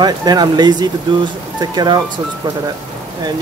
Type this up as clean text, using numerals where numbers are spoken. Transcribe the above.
Right, then I'm lazy to take it out, so just press like that. And